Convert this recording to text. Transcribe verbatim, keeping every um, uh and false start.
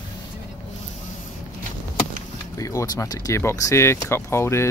Got your automatic gearbox here, cup holders.